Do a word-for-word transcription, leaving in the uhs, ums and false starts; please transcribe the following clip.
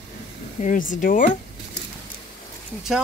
Here's the door.